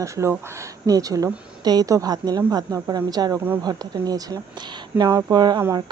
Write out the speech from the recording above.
আসলেও নিয়েছিল। তো এই তো ভাত নিলাম। ভাত নেওয়ার পর আমি 4 রকমের ভর্তাটা নিয়েছিলাম। নেওয়ার পর আমার।